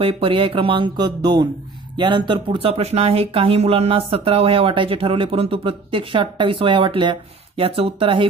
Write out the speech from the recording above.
पर्याय क्रमांक 2. यानंतर पुढचा प्रश्न आहे, काही मुलांना 17 वह्या वाटायचे ठरवले परंतु प्रत्यक्ष 28 वह्या वाटल्या. याचं उत्तर आहे.